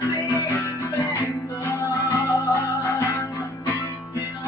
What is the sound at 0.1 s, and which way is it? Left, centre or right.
Music, left.